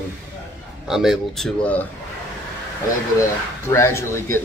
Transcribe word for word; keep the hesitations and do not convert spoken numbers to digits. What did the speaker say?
I'm able to uh, I'm able to gradually get.